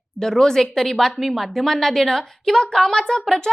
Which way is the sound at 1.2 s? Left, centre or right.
Centre.